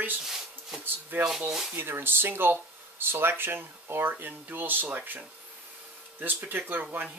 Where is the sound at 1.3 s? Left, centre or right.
Centre.